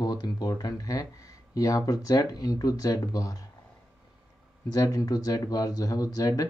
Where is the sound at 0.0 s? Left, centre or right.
Left.